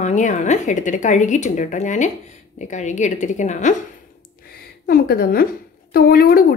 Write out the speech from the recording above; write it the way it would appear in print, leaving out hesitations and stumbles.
മാങ്ങയാണ് എടുത്തിട്ട് കഴുകിയിട്ടുണ്ട് കേട്ടോ. ഞാൻ കഴുകി എടുത്തിരിക്കുന്നതാണ്. നമുക്കിതൊന്ന് തോലോട് കൂടി.